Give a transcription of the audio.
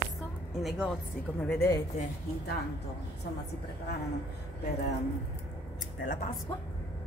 I negozi, come vedete, intanto insomma si preparano per la Pasqua.